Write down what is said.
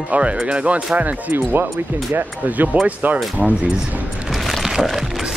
All right, we're gonna go inside and see what we can get because your boy's starving. Ponzi's. All right.